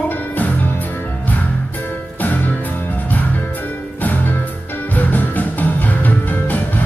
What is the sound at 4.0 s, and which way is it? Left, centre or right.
Music, left.